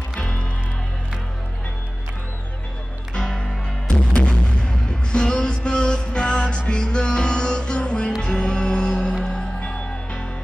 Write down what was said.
Close both locks below the window.